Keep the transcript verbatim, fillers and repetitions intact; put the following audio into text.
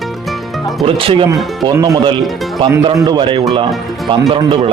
വൃശ്ചികം ഒന്ന് മുതൽ പന്ത്രണ്ട് വരെയുള്ള പന്ത്രണ്ട് വിള.